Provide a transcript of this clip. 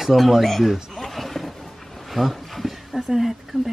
Something like this. Huh? I said I had to come back.